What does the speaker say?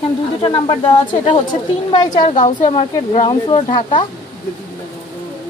এখানে দুই দুটো নাম্বার দেওয়া আছে। এটা হচ্ছে 3/4 Gausia market, ground floor, Dhaka.